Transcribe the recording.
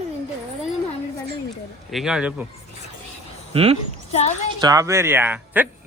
తింటారు ఎవరైనా మామిడి పళ్ళు తింటారు. ఏం కావాలి చెప్పు. స్ట్రాబెర్రీయా?